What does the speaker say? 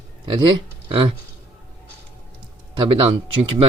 Hadi. Heh. Tabi lan, çünkü ben